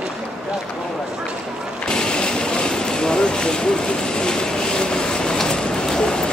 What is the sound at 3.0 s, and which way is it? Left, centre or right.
Vehicle, centre.